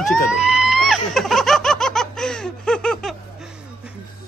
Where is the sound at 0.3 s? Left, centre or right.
Centre.